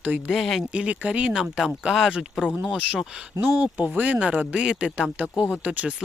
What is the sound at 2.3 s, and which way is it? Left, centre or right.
Speech, centre.